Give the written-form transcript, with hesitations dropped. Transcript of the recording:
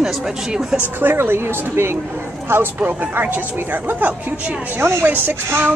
But she was clearly used to being housebroken, aren't you, sweetheart? Look how cute she is. She only weighs 6 pounds.